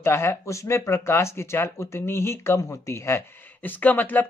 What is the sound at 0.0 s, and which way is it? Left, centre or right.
Speech, left.